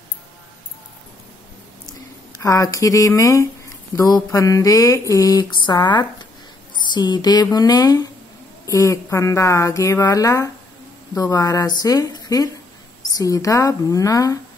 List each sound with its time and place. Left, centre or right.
2.3 s speech: left
6.9 s a sound: left
7.5 s speech: left